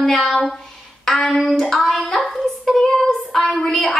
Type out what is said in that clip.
Now, and I love these videos. I